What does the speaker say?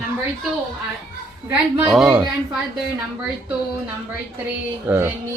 Number 2, grandmother, grandfather, number 2, number 3, Jenny.